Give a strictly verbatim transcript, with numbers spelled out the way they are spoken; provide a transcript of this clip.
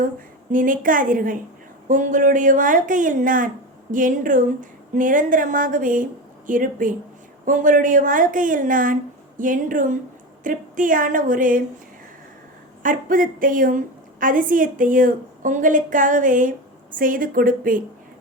நினைக்காதீர்கள். உங்களுடைய வாழ்க்கையில் நான் என்றும் நிரந்தரமாகவே இருப்பேன். உங்களுடைய வாழ்க்கையில் நான் என்றும் திருப்தியான ஒரு அற்புதத்தையும் அதிசயத்தையும் உங்களுக்காகவே செய்து கொடுப்பேன்.